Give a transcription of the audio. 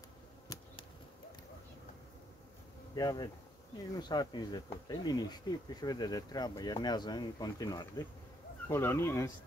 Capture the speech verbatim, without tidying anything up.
Ia vede, nici nu s-a atins de tot, e liniștit, își vede de treabă, iernează în continuare. Deci, colonii în